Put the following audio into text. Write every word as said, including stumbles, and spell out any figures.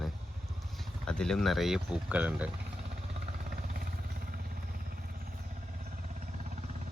അതിലും നിറയെ പൂക്കളുണ്ട്.